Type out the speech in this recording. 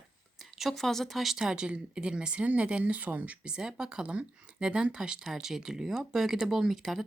Çok fazla taş tercih edilmesinin nedenini sormuş bize. Bakalım neden taş tercih ediliyor? Bölgede bol miktarda